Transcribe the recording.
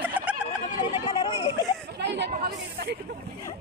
Kami na rin naglalaro eh. Mas maingay pa kami.